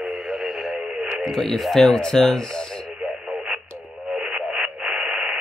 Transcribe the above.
You've got your filters.